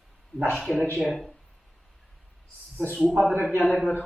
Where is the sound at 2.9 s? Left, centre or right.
Right.